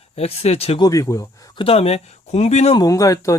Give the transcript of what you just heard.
X의 제곱이고요. 그 다음에 공비는 뭔가 했더니.